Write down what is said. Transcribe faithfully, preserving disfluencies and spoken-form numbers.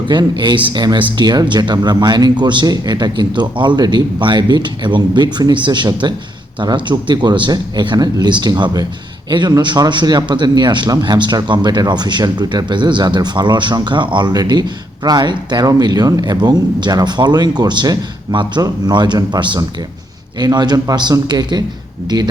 Token H M S TR যেটা আমরা mining করছি, এটা কিন্তু অলরেডি বাইবিট এবং বিটফিনিক্সের সাথে তারা চুক্তি করেছে, এখানে লিস্টিং হবে। এই জন্য সরাসরি আপনাদের নিয়ে আসলাম হ্যামস্টার কমব্যাটের অফিসিয়াল টুইটার পেজে, যাদের ফলোয়ার সংখ্যা অলরেডি প্রায় তেরো মিলিয়ন এবং যারা ফলোয়িং করছে মাত্র নয়জন পার্সনকে। এই নয়জন পার্সনকে কে ডি।